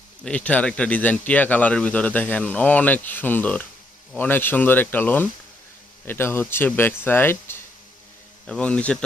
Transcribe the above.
এটা আরেকটা ডিজাইন টিয়া কালারের ভিতরে দেখেন, অনেক সুন্দর, অনেক সুন্দর একটা লোন। এটা হচ্ছে ব্যাক সাইড এবং নিচেরটা।